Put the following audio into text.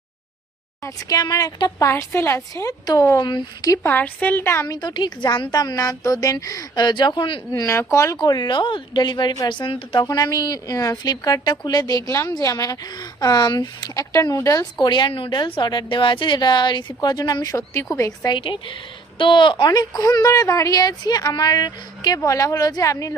আজকে আমার একটা পার্সেল আছে। তো কি পার্সেলটা আমি তো ঠিক জানতাম না। তো দেন যখন কল করলো ডেলিভারি পারসন, তো তখন আমি ফ্লিপকার্টটা খুলে দেখলাম যে আমার একটা noodles, Korean noodles order দেওয়া আছে, যেটা রিসিভ করার জন্য আমি সত্যি খুব এক্সাইটেড। তো অনেকক্ষণ ধরে দাঁড়িয়ে আছি, আমাকে বলা হলো যে আপনি।